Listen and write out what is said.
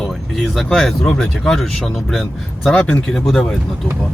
Її заклеять, зроблять і кажуть, що, ну, блін, царапинки не буде видно тупо.